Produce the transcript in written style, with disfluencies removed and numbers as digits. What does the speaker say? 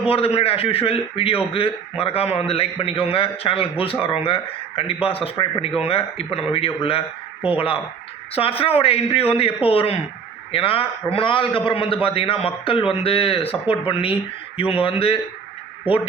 போகிறதுக்கு முன்னாடி as usual வீடியோவுக்கு மறக்காமல் வந்து லைக் பண்ணிக்கோங்க. சேனலுக்கு புதுசாக வரவங்க கண்டிப்பாக சப்ஸ்கிரைப் பண்ணிக்கோங்க. இப்போ நம்ம வீடியோக்குள்ளே போகலாம். ஸோ அர்ச்சனாவுடைய இன்டர்வியூ வந்து எப்போ வரும்? ஏன்னா ரொம்ப நாளுக்கு அப்புறம் வந்து பார்த்தீங்கன்னா மக்கள் வந்து சப்போர்ட் பண்ணி இவங்க வந்து ஓட்டி.